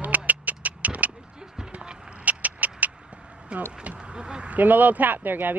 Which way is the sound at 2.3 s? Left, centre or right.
Right.